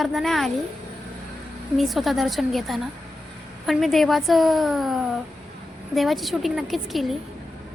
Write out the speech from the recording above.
नाही आली मी स्वतः दर्शन घेताना, पण मी देवाची शूटिंग नक्कीच केली.